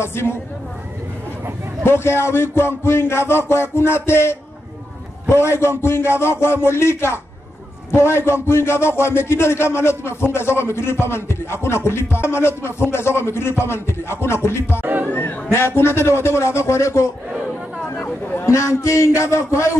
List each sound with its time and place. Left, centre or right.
0.0 s a man's voice: left
1.9 s a man's voice: left
14.8 s speech: right
15.0 s a man's voice: left
18.4 s a man's voice: left